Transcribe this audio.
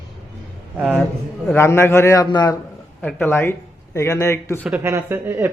আর রান্নাঘরে আপনার একটা লাইট, এখানে একটু ছোট ফ্যান আছে।